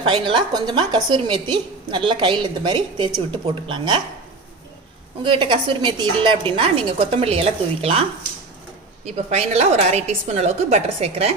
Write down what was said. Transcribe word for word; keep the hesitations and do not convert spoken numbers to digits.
ஃபைனலாக கொஞ்சமாக கசூரி மேத்தி நல்லா கையில் இந்த மாதிரி தேய்ச்சி விட்டு போட்டுக்கலாங்க. உங்கள்கிட்ட கசூரி மேத்தி இல்லை அப்படின்னா நீங்கள் கொத்தமல்லி இலை தூவிக்கலாம். இப்போ ஃபைனலாக ஒரு அரை டீஸ்பூன் அளவுக்கு பட்டர் சேர்க்குறேன்.